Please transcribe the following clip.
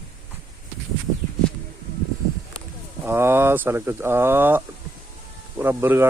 ആ സ്ഥലത്ത് ആ റബ്ബർ.